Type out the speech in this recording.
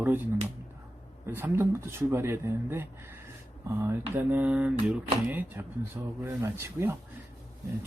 멀어지는 겁니다. 그래서 3등부터 출발해야 되는데 일단은 이렇게 자, 분석을 마치고요. 네,